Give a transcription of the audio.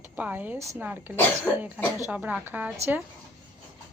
পায়েস, নারকেলের ছাই এখানে সব রাখা আছে।